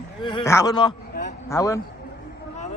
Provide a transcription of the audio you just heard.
ไปหาเพื่อนบ่ หาเพื่อน